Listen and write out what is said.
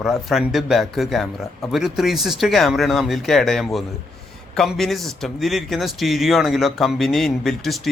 Front back camera. അപ്പോൾ ഒരു 360 ക്യാമറയാണ് നമ്മളിലേക്ക് ആഡ് ചെയ്യാൻ പോകുന്നത്. കമ്പനി സിസ്റ്റം, ഇതിലിരിക്കുന്ന സ്റ്റീരിയോ ആണെങ്കിലോ കമ്പനി ഇൻബിൽറ്റ്.